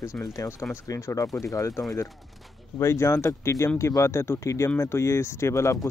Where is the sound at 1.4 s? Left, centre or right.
Left.